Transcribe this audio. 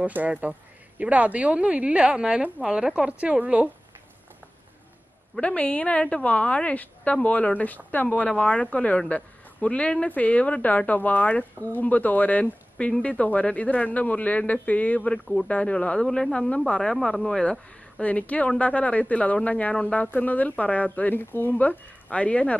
കേട്ടോ. ഇവിടെ അധികമൊന്നും ഇല്ല, എന്നാലും വളരെ കുറച്ചേ ഉള്ളൂ. ഇവിടെ മെയിനായിട്ട് വാഴ ഇഷ്ടം പോലെ ഉണ്ട്, ഇഷ്ടം പോലെ വാഴക്കൊലയുണ്ട്. മുരളിയേട്ടന്റെ ഫേവറേറ്റ് ആട്ടോ വാഴക്കൂമ്പ് തോരൻ, പിണ്ടി തോരൻ, ഇത് രണ്ടും മുരളിയേട്ടന്റെ ഫേവറേറ്റ് കൂട്ടാനുകളാണ്. അത് മുരളിയേട്ടൻ അന്നും പറയാൻ മറന്നുപോയതാ. അതെനിക്ക് ഉണ്ടാക്കാൻ അറിയത്തില്ല, അതുകൊണ്ടാണ് ഞാൻ ഉണ്ടാക്കുന്നതിൽ പറയാത്തത്. എനിക്ക് കൂമ്പ് അരിയാൻ